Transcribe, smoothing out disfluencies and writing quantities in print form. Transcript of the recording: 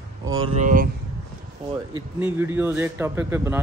और इतनी वीडियोस एक टॉपिक पे बना।